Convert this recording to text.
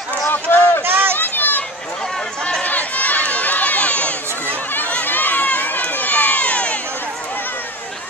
Come on, guys. Somebody gets